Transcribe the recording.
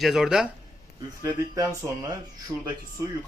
Orada? Üfledikten sonra şuradaki su yukarı.